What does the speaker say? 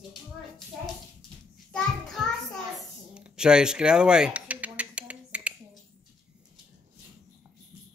Dad, car says. Chase, get out of the way.